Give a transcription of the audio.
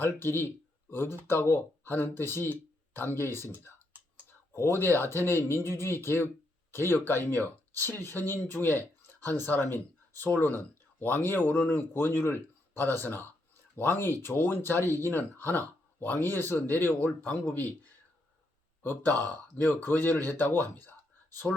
갈 길이 어둡다고 하는 뜻이 담겨 있습니다. 고대 아테네의 민주주의 개혁가이며 칠현인 중에 한 사람인 솔론은 왕위에 오르는 권유를 받았으나 왕이 좋은 자리이기는 하나 왕위에서 내려올 방법이 없다며 거절을 했다고 합니다.